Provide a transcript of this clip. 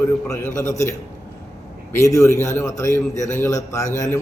ഒരു പ്രകടനത്തിന് വേദി ഒരുങ്ങാനും അത്രയും ജനങ്ങളെ താങ്ങാനും.